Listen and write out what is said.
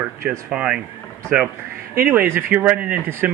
Work just fine. So anyways, if you're running into similar